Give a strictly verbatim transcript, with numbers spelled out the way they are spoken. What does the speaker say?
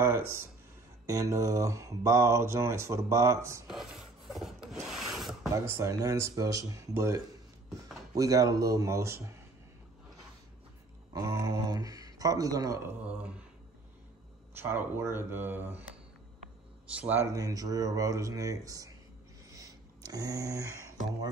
And the ball joints for the box. Like I say, nothing special, but we got a little motion. Um, probably gonna uh, try to order the sliding and drill rotors next. And gonna work.